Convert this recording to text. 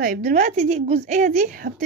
طيب دلوقتي دي الجزئية دي هبتدي.